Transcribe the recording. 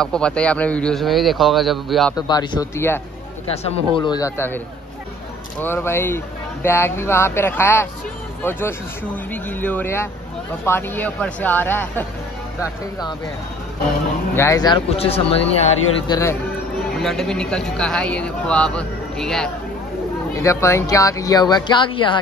आपको पता ही है, आपने वीडियोस में भी देखा होगा जब यहाँ पे बारिश होती है तो कैसा माहौल हो जाता है फिर। और भाई बैग भी वहाँ पे रखा है और जो शूज़ भी गीले हो रहे हैं और पानी ये ऊपर से आ रहा है। बैठे भी कहाँ पे हैं गाइस यार, कुछ समझ नहीं आ रही। और इधर ब्लड भी निकल चुका है, ये देखो आप, ठीक है। इधर पता नहीं क्या किया हुआ है, क्या किया था?